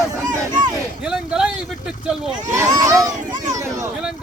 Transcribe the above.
நிலங்களை விட்டு செல்வோம்.